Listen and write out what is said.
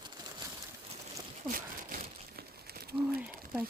โอ้ยไป